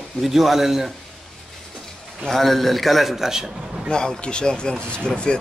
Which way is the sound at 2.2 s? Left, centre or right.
Centre.